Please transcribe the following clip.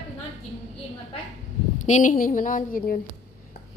นอนกินอิ่มกันไป นี่นี่นี่ มานอนกินอยู่นี่.